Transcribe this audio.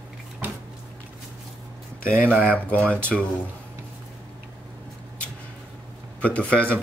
Then I am going to put the pheasant